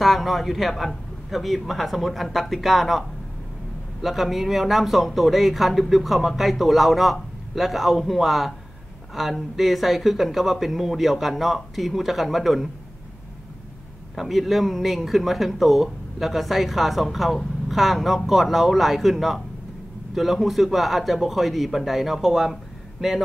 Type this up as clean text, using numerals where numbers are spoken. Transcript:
ສ້າງເນາະ ຢູ່ແຖບທະວີບມະຫາສະໝຸດອັນຕາກຕິກາເນາະ. ແລ້ວກໍມີແມວນ້ຳສອງໂຕໄດ້ຄານດຶບໆເຂົ້າມາໃກ້ໂຕລາວເນາະ ແລ້ວກໍເອົາຫົວເດໃສ່ຄືກັນກັບວ່າເປັນໝູ່ດຽວກັນເນາະ ທີ່ຮູ້ຈັກກັນມາດົນ. ທຳອິດເລີ່ມເໜັງຂຶ້ນມາເທິງໂຕ ແລ້ວກໍໃຊ້ຂາສອງຂ້າງເນາະ ກອດລາວຫຼາຍຂຶ້ນເນາະ ຈົນລາວຮູ້ສຶກວ່າອາດຈະບໍ່ຄ່ອຍດີປານໃດເນາະ ເພາະວ່າແນ່ນ